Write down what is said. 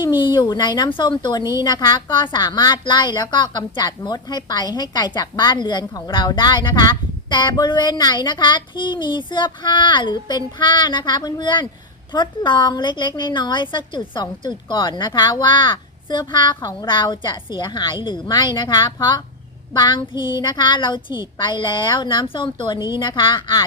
มีอยู่ในน้ำส้มตัวนี้นะคะ ก็สามารถไล่แล้วก็กำจัดมดให้ไปให้ไกลจากบ้านเรือนของเราได้นะคะ แต่บริเวณไหนนะคะที่มีเสื้อผ้าหรือเป็นผ้านะคะ เพื่อนๆทดลองเล็กๆน้อยๆสักจุด2จุดก่อนนะคะว่าเสื้อผ้าของเราจะเสียหายหรือไม่นะคะ เพราะบางทีนะคะเราฉีดไปแล้วน้ำส้มตัวนี้นะคะอาจ